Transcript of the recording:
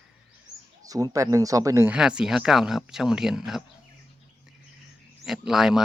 0812815459 นะครับ ช่างมนเทียนนะครับ add ไลน์มา